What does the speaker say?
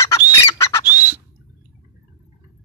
(no speech)